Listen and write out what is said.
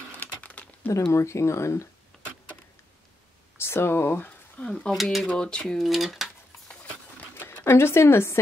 that I'm working on. So I'll be able to, I'm just in the